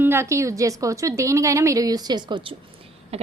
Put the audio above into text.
Use చేసుకోవచ్చు, దేనికైనా మీరు యూజ్ చేసుకోవచ్చు.